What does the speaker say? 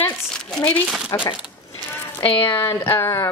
Maybe? Okay. And